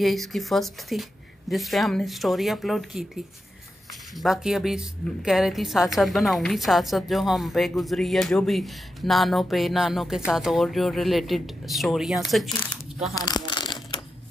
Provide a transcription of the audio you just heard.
ये इसकी फ़र्स्ट थी जिस पे हमने स्टोरी अपलोड की थी। बाकी अभी कह रही थी साथ साथ बनाऊंगी, साथ साथ जो हम पे गुजरी या जो भी नानों पे, नानों के साथ और जो रिलेटेड स्टोरियाँ, सच्ची कहानियाँ।